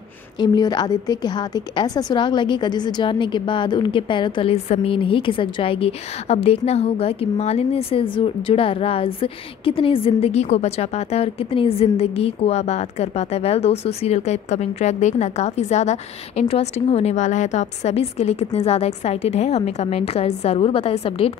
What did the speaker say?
इमली और आदित्य के हाथ एक ऐसा सुराग लगेगा जिसे जानने के बाद उनके पैरों तले ज़मीन ही खिसक जाएगी। अब देखना होगा कि मालिनी से जुड़ा राज कितनी ज़िंदगी को बचा पाता है और कितनी ज़िंदगी को आबाद कर पाता है। वेल दोस्तों, सीरियल का अपकमिंग ट्रैक देखना काफ़ी ज़्यादा इंटरेस्टिंग होने वाला है, तो आप सभी इसके लिए कितने ज़्यादा एक्साइटेड हैं हमें कमेंट कर ज़रूर बताएं इस अपडेट।